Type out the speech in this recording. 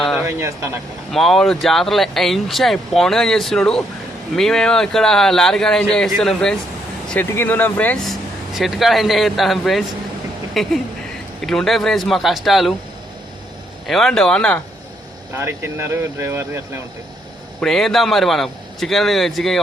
ఏం చేస్తాను అక్కడ? మావాడు జాతరలో ఎంజాయ్ పండుగ చేస్తున్నాడు. మేమేమో ఇక్కడ లారీ కాడ ఎంజాయ్ చేస్తున్నాం ఫ్రెండ్స్. చెట్టు కింద ఉన్నాం ఫ్రెండ్స్, చెట్టు కాడ ఎంజాయ్ చేస్తున్నాం ఫ్రెండ్స్. ఇట్లా ఉంటాయి ఫ్రెండ్స్ మా కష్టాలు. ఏమంటావు అన్న? లారీ కిన్నరు డ్రైవర్ అట్లే ఉంటాయి. ఇప్పుడు ఏం చేద్దాం మరి మనం? చికెన్.